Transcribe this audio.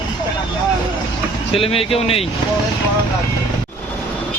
ছেলে মেয়ে কেউ নেই?